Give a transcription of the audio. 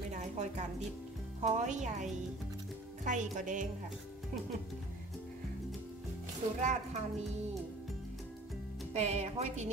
ไม่ได้หอยการดิดหอยใหญ่ ไข่ก็แดงค่ะ สุราษฎร์ธานี แต่หอยที่